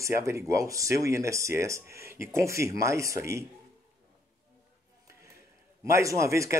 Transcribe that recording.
Averiguar o seu INSS e confirmar isso aí. Mais uma vez quero